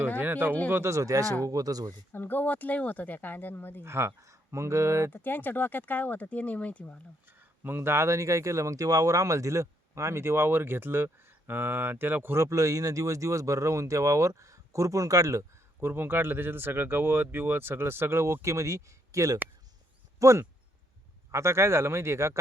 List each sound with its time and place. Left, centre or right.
0.2 s speech: right
0.7 s speech: right
2.1 s speech: left
3.8 s speech: right
5.1 s speech: left
7.3 s speech: right
15.8 s speech: right